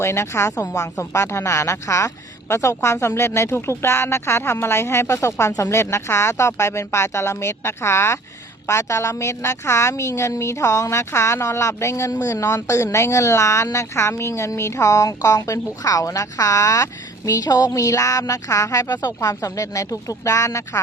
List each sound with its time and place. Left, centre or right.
0.0 s speech: left